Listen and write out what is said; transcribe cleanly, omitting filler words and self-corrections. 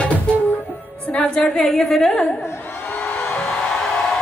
Snapchat पे आइए फिर।